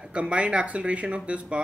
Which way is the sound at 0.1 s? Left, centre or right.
Right.